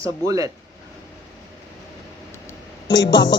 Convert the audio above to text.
Sa bullet. May babag.